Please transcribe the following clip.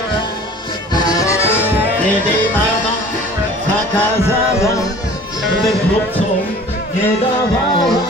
Kiedy mama zakazała, żeby chłopcom nie dawała.